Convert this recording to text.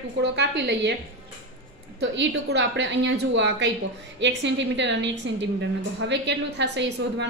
ટુકડો કાપી લઈએ તો એ ટુકડો આપણે અહીંયા જુઓ, આ કાપ્યો 1 સેન્ટીમીટર અને 1 સેન્ટીમીટરનો. તો હવે કેટલું થશે એ શોધવાનું.